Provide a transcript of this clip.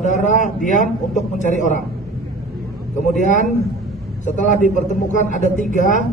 Saudara Dian untuk mencari orang. Kemudian setelah dipertemukan ada tiga.